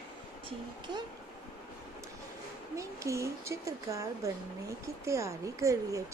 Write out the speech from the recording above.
ठीक है। मिंकी चित्रकार बनने की तैयारी कर रही है।